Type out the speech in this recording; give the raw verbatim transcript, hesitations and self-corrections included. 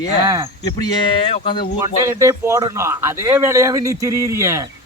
இப்படியே உட்காந்து ஊர் கொண்டைகிட்டே போடணும். அதே வேலையாவே நீ திரியிறிய.